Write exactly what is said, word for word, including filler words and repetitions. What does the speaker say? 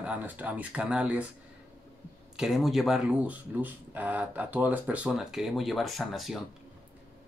A, nuestra, a mis canales. Queremos llevar luz, luz a, a todas las personas, queremos llevar sanación.